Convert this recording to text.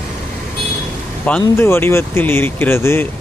பந்து வடிவத்தில் இருக்கிறது.